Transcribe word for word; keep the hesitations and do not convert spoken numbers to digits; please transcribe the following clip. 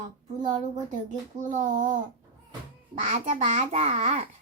나쁜 하루가 되겠구나. 맞아, 맞아.